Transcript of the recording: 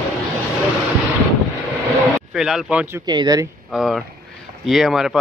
फ़िलहाल पहुंच चुके हैं इधर ही, और ये हमारे पास।